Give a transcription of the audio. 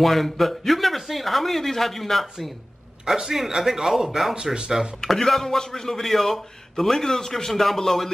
You've never seen, how many of these have you not seen? I've seen, I think, all of Bouncer's stuff. If you guys want to watch the original video, the link is in the description down below. It